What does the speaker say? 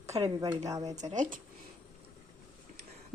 Karabiber ilave ederek.